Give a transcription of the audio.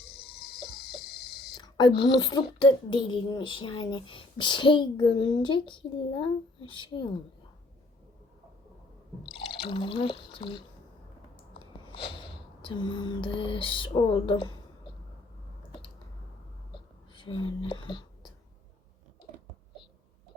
Ay bu musluk da delilmiş yani. Bir şey görünecek illa şey oluyor. Aha, tamam. Tamamdır. Oldu. Şöyle.